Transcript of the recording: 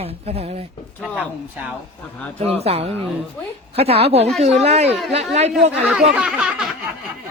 คาถาอะไร คาถาหุ่มสาว คาถา ขนมสาวไม่มีคาถาผมคือไล่พวกอะไรพวก